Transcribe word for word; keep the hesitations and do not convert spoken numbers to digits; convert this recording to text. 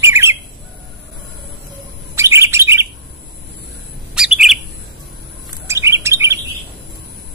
(no speech)